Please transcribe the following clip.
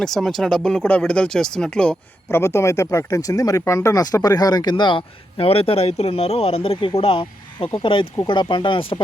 సంబంధించిన డబ్బులను కూడా విడుదల చేస్తున్నట్లు ప్రభుత్వం అయితే ప్రకటించింది. మరి పంట నష్టపరిహారం కింద ఎవరైతే రైతులు ఉన్నారో వారందరికీ కూడా ఒక్కొక్క రైతుకు కూడా పంట.